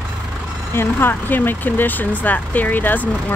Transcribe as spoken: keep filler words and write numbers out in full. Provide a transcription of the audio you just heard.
In hot, humid conditions, that theory doesn't work.